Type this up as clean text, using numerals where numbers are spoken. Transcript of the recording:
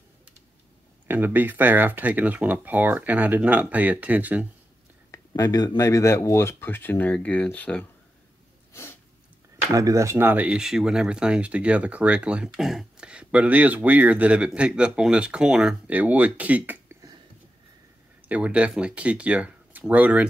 And to be fair, I've taken this one apart and I did not pay attention. Maybe that was pushed in there good, so maybe that's not an issue when everything's together correctly. But it is weird that if it picked up on this corner, it would kick. It would definitely kick your rotor.